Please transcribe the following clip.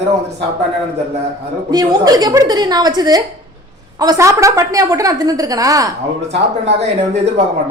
வந்துட்டு சாப்பிட்டானேன்னு தெரியல. அதனால நீ உங்களுக்கு எப்படி தெரியும் நான் வச்சது? அவன் சாப்பிடா பட்னியா போட்டு நான் தின்னுட்டு இருக்கேனா? அவன் சாப்பிட்டேனாக்கா என்னை வந்து எதிர்பார்க்க மாட்டான்.